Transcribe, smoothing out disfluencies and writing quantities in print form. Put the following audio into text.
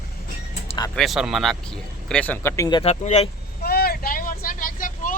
આ ક્રેશરમાં નાખીએ, ક્રેશર કટિંગ થતું જાય.